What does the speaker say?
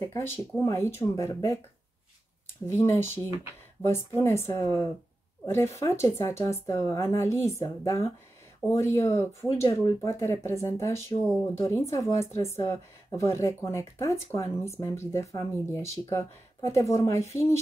Ca și cum aici un berbec vine și vă spune să refaceți această analiză, da? Ori fulgerul poate reprezenta și o dorință voastră să vă reconectați cu anumiți membri de familie și că poate vor mai fi niște